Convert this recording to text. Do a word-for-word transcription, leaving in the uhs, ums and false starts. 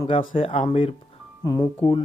গাছে আমের মুকুল।